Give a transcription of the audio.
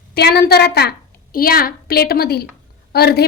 त्यानंतर आता या प्लेटमधील अर्धे